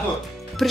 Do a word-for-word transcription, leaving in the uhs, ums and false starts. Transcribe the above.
При